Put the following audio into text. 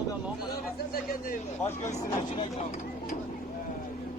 Baş göz üstüne.